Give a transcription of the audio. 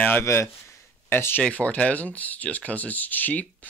I have a SJ4000 just because it's cheap.